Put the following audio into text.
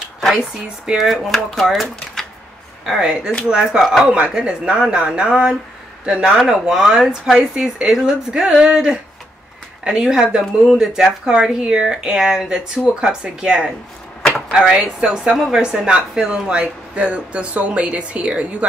Pisces spirit, one more card. All right, this is the last card. Oh my goodness, 999. The Nine of Wands, Pisces, it looks good. And you have the Moon, the Death card here, and the Two of Cups again. All right, so some of us are not feeling like the soulmate is here. You